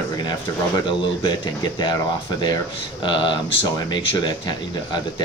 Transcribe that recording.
We're going to have to rub it a little bit and get that off of there. And make sure that, you know, that.